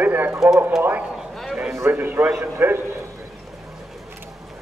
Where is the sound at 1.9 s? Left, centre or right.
Right.